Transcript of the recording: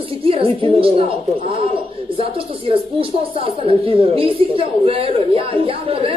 Si ti raspuštao, alo, zato što si raspuštao sastanak. Nisi hteo, verujem, ja jako.